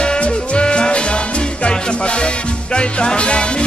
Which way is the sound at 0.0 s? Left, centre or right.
Left.